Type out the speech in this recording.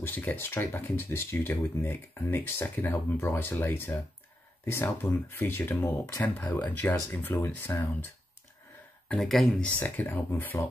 Was to get straight back into the studio with Nick and Nick's second album, Bryter Layter. This album featured a more up-tempo and jazz-influenced sound. And again, this second album flopped.